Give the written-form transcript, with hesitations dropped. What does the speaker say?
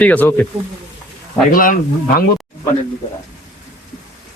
ঠিক আছে, ওকে। এগুলা ভাঙবো।